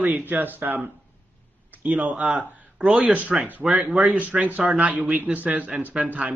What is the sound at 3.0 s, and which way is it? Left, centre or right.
A man's voice, right.